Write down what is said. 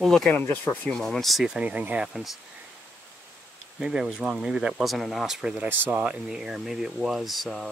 We'll look at them just for a few moments, see if anything happens. Maybe I was wrong. Maybe that wasn't an osprey that I saw in the air. Maybe it was